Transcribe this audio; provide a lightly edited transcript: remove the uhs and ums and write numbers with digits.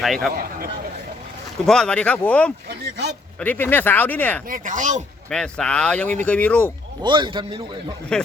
ไทยครับ คุณพ่อสวัสดีครับผม สวัสดีครับ วันนี้เป็นแม่สาวดิเนี่ย แม่สาว แม่สาวยังไม่เคยมีลูก โอ้ยท่านมีลูกเอง